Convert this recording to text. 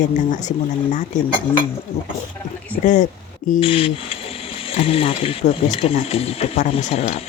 Yan na nga, simulan natin. Ano natin, pwesto natin dito para masarap.